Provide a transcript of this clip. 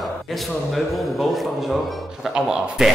De rest van het meubel, de bovenkant en zo, gaat er allemaal af. Weg.